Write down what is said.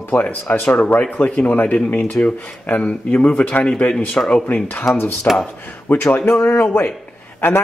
Place. I started right-clicking when I didn't mean to, and you move a tiny bit and you start opening tons of stuff, which you're like, no, no, no, wait. And